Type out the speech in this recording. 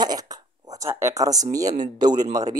وثائق رسمية من الدولة المغربية.